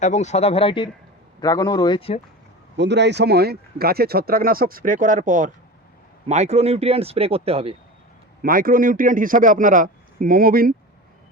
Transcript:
এবং সাদা ভ্যারাইটির ড্রাগনও রয়েছে। বন্ধুরা, এই সময় গাছে ছত্রাকনাশক স্প্রে করার পর মাইক্রোনিউট্রিয়েন্ট স্প্রে করতে হবে। মাইক্রোনিউট্রিয়েন্ট হিসাবে আপনারা মোমোবিন।